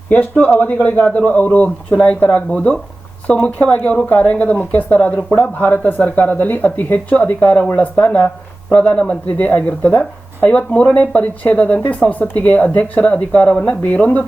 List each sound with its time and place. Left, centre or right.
0.1 s speech: left